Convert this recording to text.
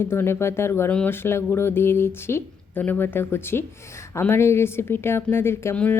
ধনেপাতার গরম মশলা গুঁড়ো দিয়ে দিচ্ছি, ধনেপাতা কুচি। আমার এই রেসিপিটা আপনাদের কেমন